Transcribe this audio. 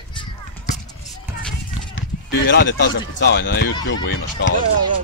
I rade ta zakucavanja na YouTubeu imaš kao.